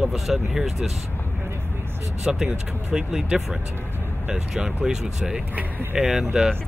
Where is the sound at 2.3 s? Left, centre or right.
Centre.